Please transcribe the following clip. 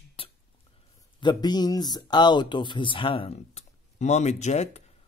The beans out of his hand. مامة جاك.